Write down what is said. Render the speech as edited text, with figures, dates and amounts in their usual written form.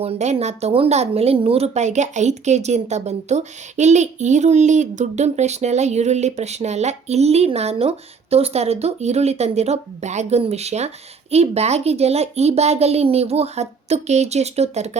ತೊಗೊಂಡೆ. ನಾನು ತೊಗೊಂಡಾದ್ಮೇಲೆ 100 ರೂಪಾಯಿಗೆ 5 ಕೆಜಿ ಅಂತ ಬಂತು. ಇಲ್ಲಿ ಈರುಳ್ಳಿ ದುಡ್ಡಿನ ಪ್ರಶ್ನೆ ಅಲ್ಲ, ಈರುಳ್ಳಿ ಪ್ರಶ್ನೆ ಅಲ್ಲ. ಇಲ್ಲಿ ನಾನು ತೋರಿಸ್ತಾ ಇರೋದು ಈರುಳ್ಳಿ ತಂದಿರೋ ಬ್ಯಾಗಿನ ವಿಷಯ. ಈ ಬ್ಯಾಗ್ ಇದೆಯಲ್ಲ, ಈ ಬ್ಯಾಗಲ್ಲಿ ನೀವು 10 ಕೆಜಿಯಷ್ಟು ತರಕಾರಿ.